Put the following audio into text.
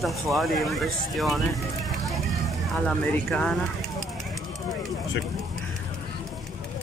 Da fuori un bestione all'americana. Sì.